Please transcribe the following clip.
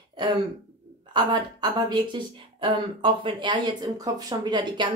Aber wirklich, auch wenn er jetzt im Kopf schon wieder die ganze